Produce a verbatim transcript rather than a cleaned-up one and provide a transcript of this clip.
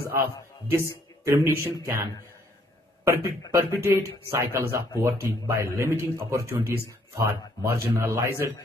Of discrimination can perpetuate cycles of poverty by limiting opportunities for marginalized.